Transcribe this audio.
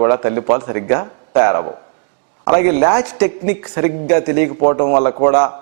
కూడా తల్లిపాలు సరిగ్గా తయారవ్వవు. అలాగే ల్యాచ్ టెక్నిక్ సరిగ్గా తెలియకపోవటం వల్ల కూడా